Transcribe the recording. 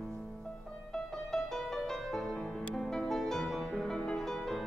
(no speech)